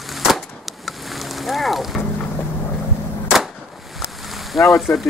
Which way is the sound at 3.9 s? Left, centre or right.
Centre.